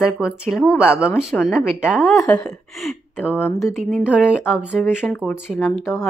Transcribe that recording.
করছিলাম, ও বাবা আমার সোনা বেটা। তো আমি 2-3 দিন ধরে অবজারভেশন করছিলাম, তো।